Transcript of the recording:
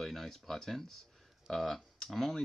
Nice buttons. I'm only